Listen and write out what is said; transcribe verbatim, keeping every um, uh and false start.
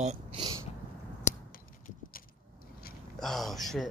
Oh shit.